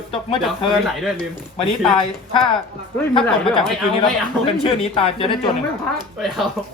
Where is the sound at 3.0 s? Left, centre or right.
Centre.